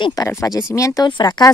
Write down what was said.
para el fallecimiento, el fracaso.